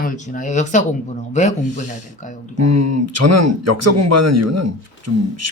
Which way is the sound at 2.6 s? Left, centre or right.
Right.